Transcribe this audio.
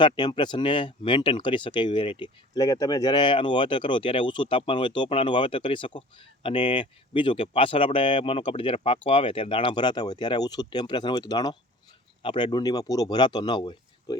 ટેમ્પરેચરને maintain કરી શકે એવી વેરાયટી. એટલે કે તમે જ્યારે આનું વાવેતર કરો ત્યારે ઊંચું તાપમાન હોય તો પણ આનું વાવેતર કરી શકો. અને બીજું કે પાછળ આપણે માનો કે આપણે જ્યારે પાકવા આવે ત્યારે દાણા ભરાતા હોય ત્યારે ઊંચું ટેમ્પરેચર હોય તો દાણો આપણે ડુંડીમાં પૂરો ભરાતો ન હોય તો.